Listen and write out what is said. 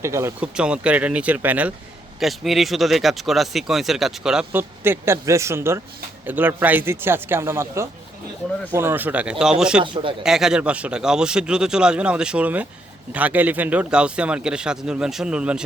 Colour খুব চমৎকার। এটা নিচের প্যানেল কাশ্মীরি সুতো দিয়ে কাজ করা, সিকোয়েন্সের কাজ করা, প্রত্যেকটা ড্রেস সুন্দর। এগুলোর প্রাইস দিচ্ছি আজকে আমরা মাত্র 1500 টাকায়। তো অবশ্যই 1500 টাকা। অবশ্যই দ্রুত চলে আসবেন আমাদের শোরুমে, ঢাকা এলিফেন্ট রোড, গাউসিয়া মার্কেটের সাথে নূর ম্যানশন, নূর ম্যানশন।